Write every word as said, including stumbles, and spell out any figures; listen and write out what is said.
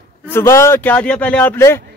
सुबह क्या दिया पहले आपने?